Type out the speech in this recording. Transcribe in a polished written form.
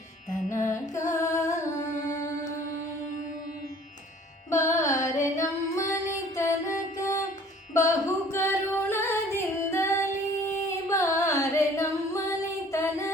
ತನಕ, ಬಾರೆ ನಮ್ಮನೆ ತನಕ ಬಹು ಕರುಣದಿಂದಲೇ, ಬಾರೆ ನಮ್ಮನೆ ತನಕ.